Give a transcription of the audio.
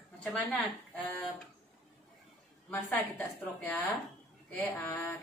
Macam mana masa kita stroke ya? Okey,